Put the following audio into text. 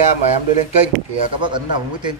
Mà em đưa lên kênh thì các bác ấn vào mũi tên.